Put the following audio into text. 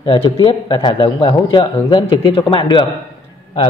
trực tiếp và thả giống và hỗ trợ hướng dẫn trực tiếp cho các bạn được.